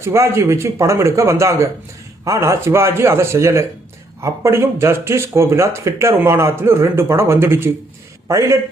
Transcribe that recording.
சிவாஜி வச்சு படம் எடுக்க வந்தாங்க. ஆனால் சிவாஜி அதை செய்யலை. அப்படியும் ஜஸ்டிஸ் கோபிநாத், ஹிட்லர் உமாநாத்னு 2 படம் வந்துடுச்சு. பைலட்.